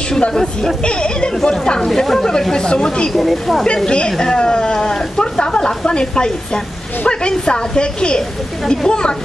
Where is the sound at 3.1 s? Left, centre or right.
Centre.